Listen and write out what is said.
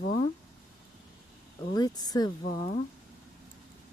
Лицева.